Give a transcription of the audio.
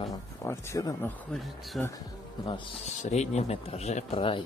Квартира находится на среднем этаже проезда.